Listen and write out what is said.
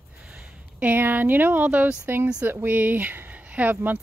And you know all those things that we have monthly